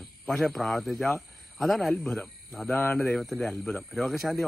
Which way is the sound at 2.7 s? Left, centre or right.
Left.